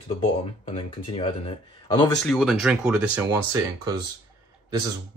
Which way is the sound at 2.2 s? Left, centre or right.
Centre.